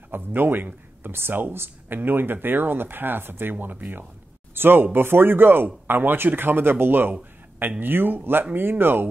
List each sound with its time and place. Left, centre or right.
0.1 s speech: right